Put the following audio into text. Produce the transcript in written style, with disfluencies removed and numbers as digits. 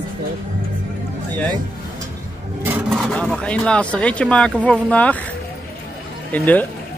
En jij? Nou, nog één laatste ritje maken voor vandaag. In de